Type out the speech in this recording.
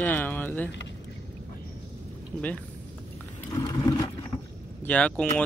Ya, ¿verdad? Ve. Ya con